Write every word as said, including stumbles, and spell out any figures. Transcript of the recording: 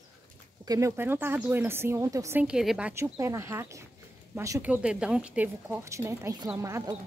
Porque meu pé não tava doendo assim. Ontem eu sem querer bati o pé na rack. Machuquei o dedão que teve o corte, né? Tá inflamado.